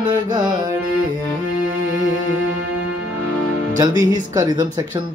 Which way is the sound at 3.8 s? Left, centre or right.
Centre.